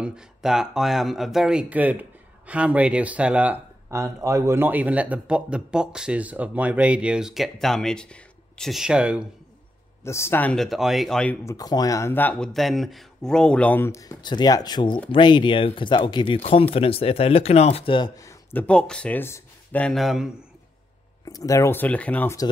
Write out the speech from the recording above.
That I am a very good ham radio seller, and I will not even let the boxes of my radios get damaged to show the standard that I require, and that would then roll on to the actual radio, because that will give you confidence that if they're looking after the boxes, then they're also looking after